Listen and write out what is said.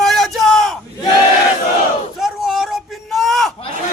न्यायाच्या सर्व आरोपींना.